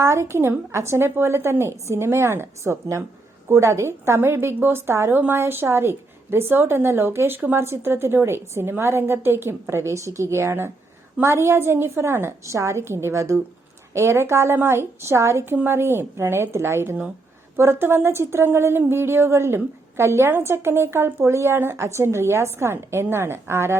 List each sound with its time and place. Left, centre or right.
0.0 s a woman's voice: right